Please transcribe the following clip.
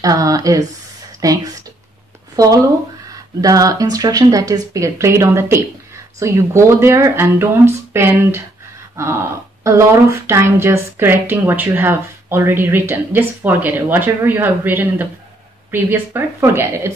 is next. Follow the instruction that is played on the tape. So you go there and don't spend a lot of time just correcting what you have already written. Just forget it. Whatever you have written in the previous part, forget it.